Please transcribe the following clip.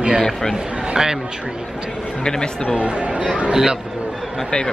Different. I am intrigued. I'm going to miss the ball. I love the ball. My favourite.